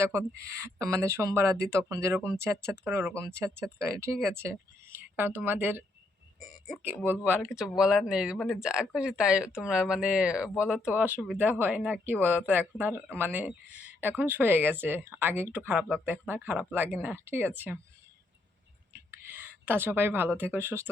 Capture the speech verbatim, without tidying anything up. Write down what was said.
যখন মানে সোমবার আর দিই তখন যেরকম ছ্যাঁত ছ্যাঁত করে ওরকম ছ্যাঁত ছ্যাঁত করে, ঠিক আছে। কারণ তোমাদের কি বলবো, আর কিছু বলার নেই, মানে যা খুশি তাই তোমরা মানে বলো তো অসুবিধা হয় না কি বলো তো। এখন আর মানে এখন সয়ে গেছে, আগে একটু খারাপ লাগতো, এখন আর খারাপ লাগে না, ঠিক আছে। তা সবাই ভালো থেকো, সুস্থ।